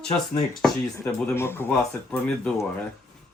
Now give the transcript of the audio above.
Часник чисте, будемо квасити помідори.